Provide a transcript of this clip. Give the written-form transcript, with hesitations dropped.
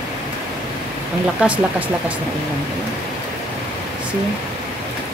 Ang lakas, lakas, lakas ng ulan. See?